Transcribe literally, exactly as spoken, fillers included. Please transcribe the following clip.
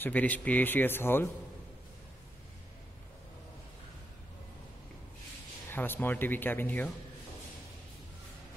It's a very spacious hall. Have a small T V cabin here.